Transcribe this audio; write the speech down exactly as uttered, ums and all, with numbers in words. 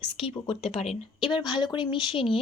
স্কিপও করতে পারেন। এবার ভালো করে মিশিয়ে নিয়ে।